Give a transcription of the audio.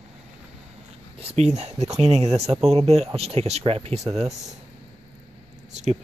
To speed the cleaning of this up a little bit, I'll just take a scrap piece of this, scoop